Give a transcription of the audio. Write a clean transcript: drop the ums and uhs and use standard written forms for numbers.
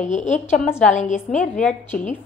1 चम्मच डालेंगे इसमें रेड चिल्ली।